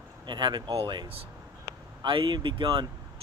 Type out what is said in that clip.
and having all A's. I even begun